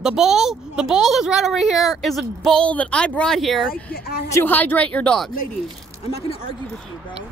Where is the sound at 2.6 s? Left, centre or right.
Centre.